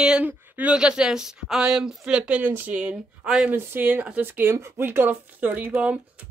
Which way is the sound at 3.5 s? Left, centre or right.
Right.